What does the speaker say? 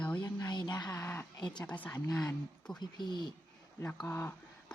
ยวยังไงนะคะ เอจะประสานงานพวกพี่ๆ แล้วก็